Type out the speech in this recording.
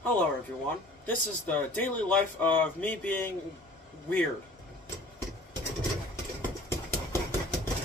Hello everyone, this is the daily life of me being weird.